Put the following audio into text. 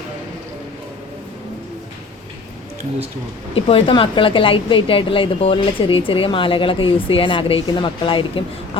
ഇപ്പോഴത്തെ മക്കളൊക്കെ light weight ആയിട്ടുള്ള ഇതുപോലുള്ള ചെറിയ ചെറിയ മാലകളൊക്കെ യൂസ് ചെയ്യാൻ ആഗ്രഹിക്കുന്ന മക്കളായിരിക്കും.